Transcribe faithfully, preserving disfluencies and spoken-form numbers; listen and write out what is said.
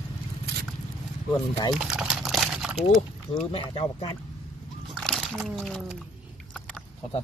Luôn cái. Ô, ừ mẹ cho một cái. Ừ.